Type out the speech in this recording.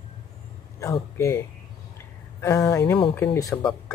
Oke, ini mungkin disebabkan.